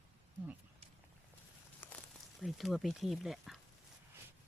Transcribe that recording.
ไปทั่วไปทีบแหละ